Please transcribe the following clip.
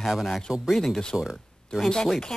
Have an actual breathing disorder during sleep.